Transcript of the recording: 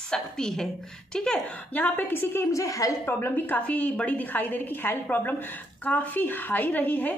सकती है, ठीक है। यहाँ पे किसी की मुझे हेल्थ प्रॉब्लम भी काफ़ी बड़ी दिखाई दे रही कि हेल्थ प्रॉब्लम काफ़ी हाई रही है।